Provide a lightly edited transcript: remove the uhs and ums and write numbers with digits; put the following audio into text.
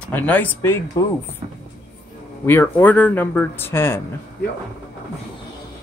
A nice big booth. We are order number 10. Yep.